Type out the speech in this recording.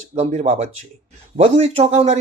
ગંભીર બાબત છે. વધુ એક ચોંકાવનારી.